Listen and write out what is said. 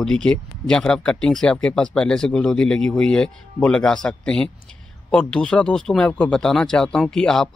के, या फिर आप कटिंग से आपके पास पहले से गुलदाउदी लगी हुई है वो लगा सकते हैं। और दूसरा दोस्तों मैं आपको बताना चाहता हूं कि आप